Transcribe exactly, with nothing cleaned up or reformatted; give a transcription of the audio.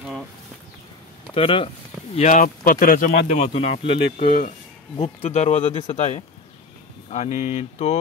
तर या पत्र्याच्या माध्यमातून आपल्याला एक गुप्त दरवाजा दिसत आहे आणि तो.